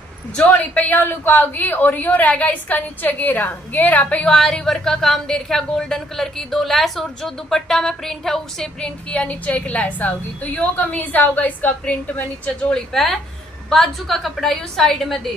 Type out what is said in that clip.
झोली पे यो लुक आओगी और यो रहेगा इसका नीचे घेरा। घेरा पे यो आरी वर्क का काम दे रखा, गोल्डन कलर की दो लैस, और जो दुपट्टा में प्रिंट है उसे प्रिंट किया, नीचे एक लैस आओगी। तो यो कमीज आओगा इसका प्रिंट में नीचे झोली पे, बाजू का कपड़ा यो साइड में दे।